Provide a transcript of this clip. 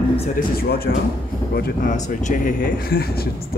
So this is Roger, sorry, Chehehe.